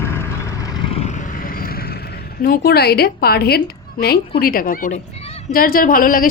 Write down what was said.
নৌকো রাইডে per head নেয় 20 টাকা করে। যার যার ভালো লাগে।